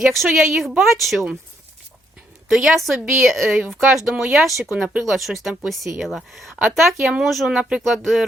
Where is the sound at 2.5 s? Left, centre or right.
Centre.